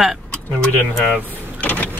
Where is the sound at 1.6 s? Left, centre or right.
Left.